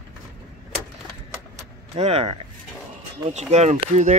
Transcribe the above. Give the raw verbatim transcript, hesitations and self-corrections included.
Alright, once you got them through there,